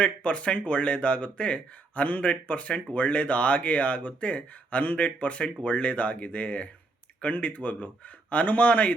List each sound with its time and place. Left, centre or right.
0.0 s speech: left